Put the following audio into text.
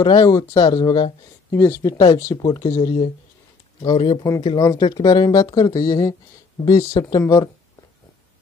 रहा है वो चार्ज होगा USB type C port के जरिए। और ये फ़ोन की लॉन्च डेट के बारे में बात करें तो ये है 20 सितंबर।